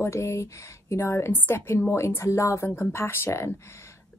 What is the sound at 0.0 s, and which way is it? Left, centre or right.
A woman's voice, left.